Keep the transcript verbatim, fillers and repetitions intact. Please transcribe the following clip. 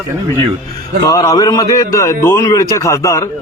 विजयी होतील. अ, रावेरमध्ये द- दोन वेळच्या खासदार.